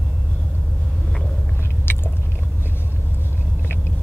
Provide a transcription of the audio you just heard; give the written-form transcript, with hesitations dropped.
(no speech)